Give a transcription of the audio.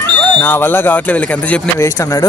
నా వల్ల కావట్లేదు, వీళ్ళకి ఎంత చెప్పినా వేస్ట్ అన్నాడు.